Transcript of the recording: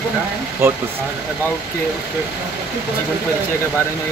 बहुत कुछ। और अबाउट के उसके जीवन परिचय के बारे में।